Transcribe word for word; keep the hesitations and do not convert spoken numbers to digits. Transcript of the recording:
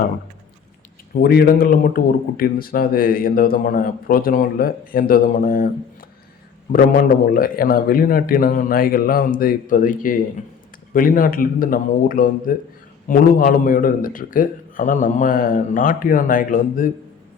ஒரு இடங்களில் மட்டும் ஒரு குட்டி இருந்துச்சுன்னா அது எந்த விதமான பிரயோஜனமும் இல்லை, எந்த விதமான பிரம்மாண்டமும் இல்லை. ஏன்னா வெளிநாட்டு இன நாய்கள்லாம் வந்து இப்போதைக்கு வெளிநாட்டிலேருந்து நம்ம ஊரில் வந்து முழு ஆளுமையோடு இருந்துகிட்ருக்கு. ஆனால் நம்ம நாட்டு இன நாய்கள் வந்து.